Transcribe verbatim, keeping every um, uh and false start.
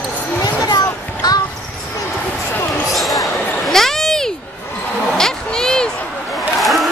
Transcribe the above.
Nummer acht vind ik het stomste. Nee! Echt niet!